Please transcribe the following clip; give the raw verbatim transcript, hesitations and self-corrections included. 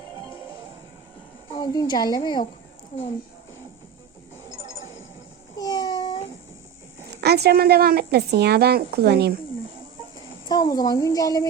Ama güncelleme yok. Tamam. Ya. Antrenman devam etmesin ya, ben kullanayım. Tamam o zaman güncelleme.